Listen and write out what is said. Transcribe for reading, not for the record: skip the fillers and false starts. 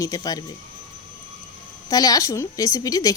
নিতে পারবে। তাহলে আসুন রেসিপিটি দেখে।